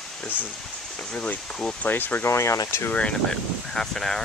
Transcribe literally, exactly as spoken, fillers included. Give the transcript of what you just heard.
This is a really cool place. We're going on a tour in about half an hour.